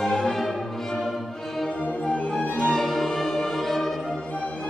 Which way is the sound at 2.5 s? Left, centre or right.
Centre.